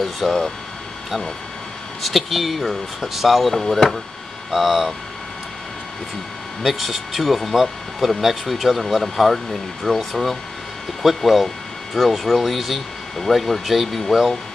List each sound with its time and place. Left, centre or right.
0.2 s speech: centre
2.0 s speech: centre
4.5 s speech: centre
6.6 s speech: centre